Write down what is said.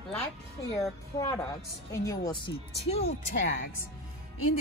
Black Hair products, and you will see two tags in the